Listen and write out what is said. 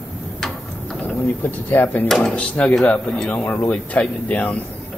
When you put the tap in, you want to snug it up, but you don't want to really tighten it down.